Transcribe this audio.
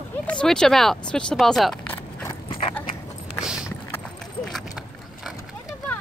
Switch them out. Switch the balls out.